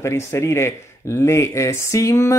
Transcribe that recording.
Per inserire le SIM.